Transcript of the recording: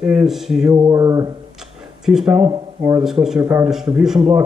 Is your fuse panel, or this goes to your power distribution block.